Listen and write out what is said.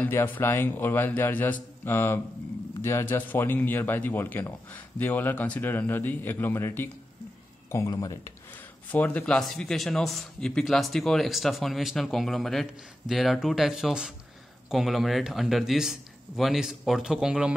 They are flying or while they are just falling nearby the volcano. They all are considered under the agglomeratic conglomerate. For the classification of epiclastic or extraformational conglomerate, there are two types of conglomerate under this. One is ortho